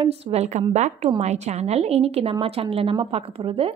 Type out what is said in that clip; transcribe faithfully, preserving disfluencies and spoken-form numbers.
Friends, welcome back to my channel. இன்றைக்கி நம்ம சேனலில் நம்ம பார்க்க போகிறது.